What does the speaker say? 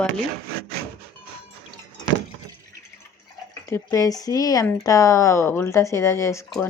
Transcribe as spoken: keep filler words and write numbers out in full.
తిప్పేసి అంతా ఉల్టా సీదా చేసుకొని.